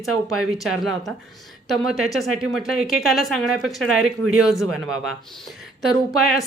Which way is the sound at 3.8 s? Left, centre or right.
Right.